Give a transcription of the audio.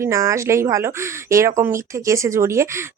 না আসলেই ভালো, এরকম মিথ্যে কেসে জড়িয়ে।